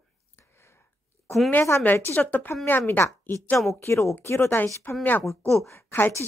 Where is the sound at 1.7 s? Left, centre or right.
Left.